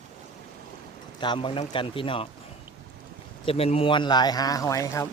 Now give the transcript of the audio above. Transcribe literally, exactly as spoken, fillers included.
ตามเบังน้ำกันพี่น้อง จะเป็นมวลหลายหาหอยครับ